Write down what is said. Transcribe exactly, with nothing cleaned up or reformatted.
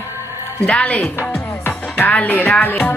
Dale. Dale, dale.